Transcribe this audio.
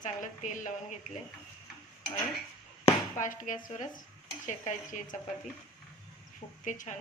चांगलं तेल लावून घेतले आणि फास्ट गॅसवरच शेकायची आहे चपाती, फुगते छान.